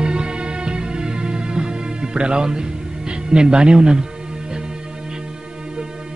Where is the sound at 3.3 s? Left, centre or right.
Right.